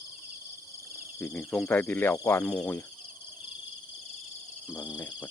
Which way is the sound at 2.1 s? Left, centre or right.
Left.